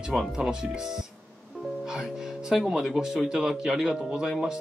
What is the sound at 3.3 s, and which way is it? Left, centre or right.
A man's voice, centre.